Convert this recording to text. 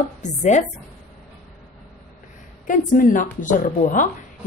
بزاف. كنتمنى تجربوها.